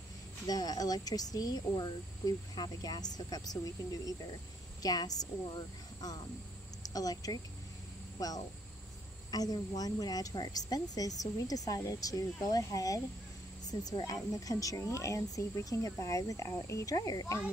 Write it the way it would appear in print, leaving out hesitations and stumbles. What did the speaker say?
the electricity, or we have a gas hookup, so we can do either gas or electric. Well, either one would add to our expenses, so we decided to go ahead, since we're out in the country, and see if we can get by without a dryer. And